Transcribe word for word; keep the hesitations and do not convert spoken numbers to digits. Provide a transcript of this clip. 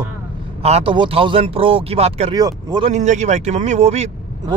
हाँ तो वो थाउजेंड प्रो की बात कर रही हो, वो तो निंजा की बाइक थी मम्मी, वो भी वो।